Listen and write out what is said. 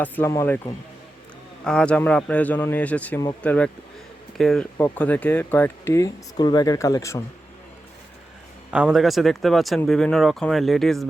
আসসালামু আলাইকুম। আজ আমরা আপনাদের জন্য নিয়ে এসেছি মুক্তার ব্যাগের পক্ষ থেকে কয়েকটি স্কুল ব্যাগের কালেকশন। আমাদের কাছে দেখতে পাচ্ছেন বিভিন্ন রকমের লেডিস।